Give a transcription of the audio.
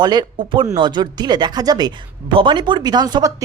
দলের উপর নজর দিলে দেখা যাবে ভবানীপুর বিধানসভা।